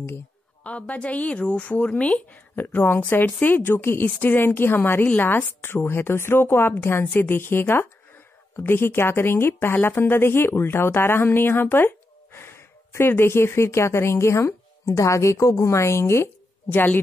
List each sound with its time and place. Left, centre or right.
0.7 s a woman's voice: centre; by 16.8 s left